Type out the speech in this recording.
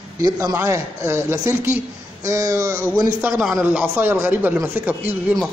يبقى معاه لاسلكي، ونستغنى عن العصاية الغريبة اللي ماسكها في ايده دي.